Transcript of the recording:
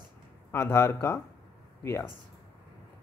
आधार का व्यास।